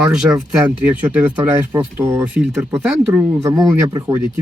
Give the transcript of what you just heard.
Також в центрі, якщо ти виставляєш просто фільтр по центру, замовлення приходять.